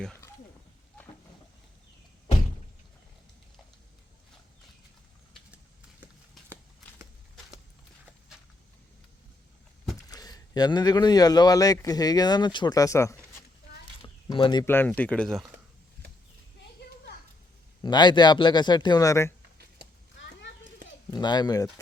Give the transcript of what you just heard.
यांनी तिकडून येलोवाला एक हे घेणार ना, छोटासा मनी प्लांट तिकडेचा. नाही, ते आपल्या कशात ठेवणार आहे? नाही मिळत.